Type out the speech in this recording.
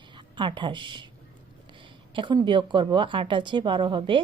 28। এখন বিয়োগ করব, 8 আছে 12 হবে।